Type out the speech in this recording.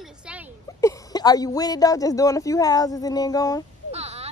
Are you with it though? Just doing a few houses and then going?